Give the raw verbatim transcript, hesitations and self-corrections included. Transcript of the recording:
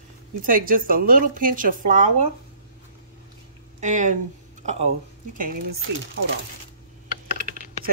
You take just a little pinch of flour and, uh-oh, you can't even see. Hold on.